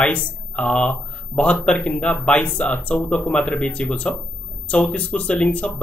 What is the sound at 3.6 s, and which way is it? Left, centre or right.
Speech, centre.